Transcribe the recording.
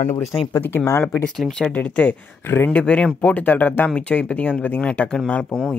கண்டுபிடிச்சிட்டேன். இப்போதைக்கு மேலே போயிட்டு ஸ்லிங் ஷாட் எடுத்து ரெண்டு பேரையும் போட்டு தள்ளுறது தான் மிச்சம். இப்போதைக்கு வந்து பார்த்தீங்கன்னா டக்குன்னு மேலே போவோம்.